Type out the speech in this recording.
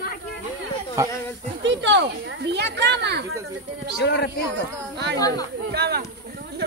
Tito, vía cama. Yo lo repito. Ay, cama.